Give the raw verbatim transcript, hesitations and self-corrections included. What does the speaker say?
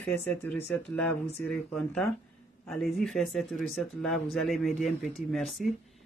Faites cette recette-là, vous serez content. Allez-y, faites cette recette-là, vous allez me dire un petit merci.